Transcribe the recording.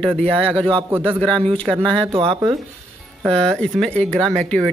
दिया है। अगर जो आपको 10 ग्राम यूज करना है तो आप इसमें 1 ग्राम एक्टिवेटर।